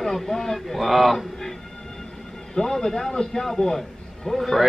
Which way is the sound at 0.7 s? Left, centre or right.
Centre.